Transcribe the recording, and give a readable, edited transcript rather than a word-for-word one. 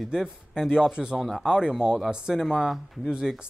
diff, and the options on the audio mode are cinema, music,